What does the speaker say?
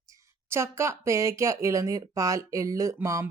ചക്ക, പേരയ്ക്ക, ഇളനീർ, പാൽ, എള്ള്, മാമ്പഴം.